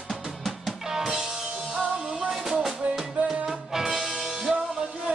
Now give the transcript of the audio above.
I'm a rainbow, baby. You're my